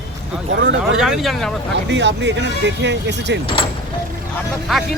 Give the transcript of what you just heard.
ঘটনাটা আমরা জানি, আমরা থাকি। আপনি এখানে দেখে এসেছেন? আমরা থাকি।